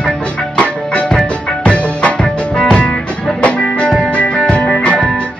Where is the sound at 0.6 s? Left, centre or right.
Left.